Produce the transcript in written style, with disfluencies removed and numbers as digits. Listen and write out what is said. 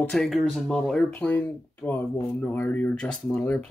Tankers and model airplane. Well, no, I already addressed the model airplane.